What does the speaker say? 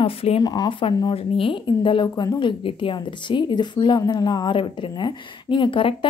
Flame of பண்ண உடனே இந்த அளவுக்கு வந்து உங்களுக்கு கெட்டியாக வந்துடுச்சு. இது ஃபுல்லாக வந்து நல்லா ஆற விட்டுருங்க. நீங்கள் கரெக்டாக.